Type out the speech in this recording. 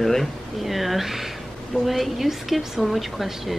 Really? Yeah. Boy, you skip so much questions.